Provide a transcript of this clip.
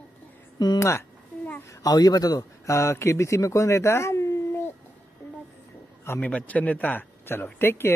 और ये बता दो, केबीसी में कौन रहता? अम्मी बच्चन रहता। चलो, टेक केयर।